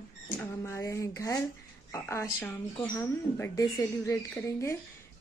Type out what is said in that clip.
अब हम आ गए हैं घर और आज शाम को हम बर्थडे सेलिब्रेट करेंगे।